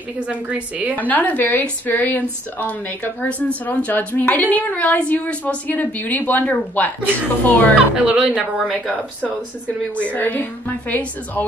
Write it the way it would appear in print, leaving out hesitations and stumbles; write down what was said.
Because I'm greasy. I'm not a very experienced makeup person, so don't judge me. I didn't even realize you were supposed to get a beauty blender wet before. I literally never wear makeup, so this is gonna be weird. Same. My face is always